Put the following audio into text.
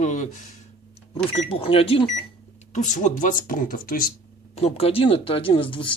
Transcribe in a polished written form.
Русская кухня 1. Тут всего 20 пунктов. То есть кнопка 1 это один из 20.